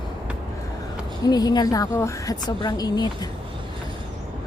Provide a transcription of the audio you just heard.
Hinihingal na ako at sobrang init.